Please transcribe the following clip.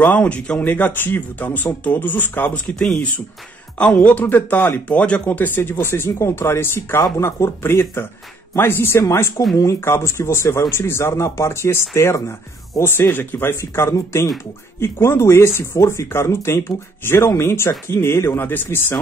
Ground, que é um negativo, tá? Não são todos os cabos que tem isso. Há um outro detalhe, pode acontecer de vocês encontrarem esse cabo na cor preta, mas isso é mais comum em cabos que você vai utilizar na parte externa, ou seja, que vai ficar no tempo. E quando esse for ficar no tempo, geralmente aqui nele ou na descrição